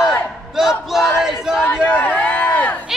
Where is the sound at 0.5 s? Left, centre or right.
Centre.